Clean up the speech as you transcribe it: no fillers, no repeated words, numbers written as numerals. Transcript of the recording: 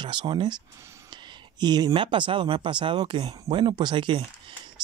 Razones. Y me ha pasado que, bueno, pues hay que